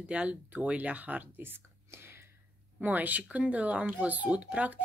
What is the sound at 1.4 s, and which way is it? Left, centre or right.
Whispering, right.